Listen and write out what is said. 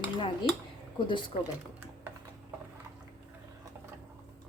ಚೆನ್ನಾಗಿ ಕುದಿಸ್ಕೋಬೇಕು.